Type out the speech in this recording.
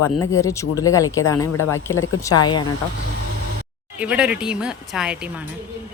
വന്ന് കയറി ചൂടിൽ കലക്കിയതാണ്. ഇവിടെ ബാക്കി എല്ലാവർക്കും ചായയാണ് കേട്ടോ. ഇവിടെ ഒരു ടീം ചായ ടീമാണ്.